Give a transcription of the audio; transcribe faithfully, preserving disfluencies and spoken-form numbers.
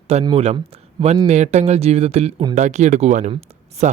തന്മൂലം വൻ നേട്ടങ്ങൾ ജീവിതത്തിൽ ഉണ്ടാക്കിയെടുക്കുവാനും.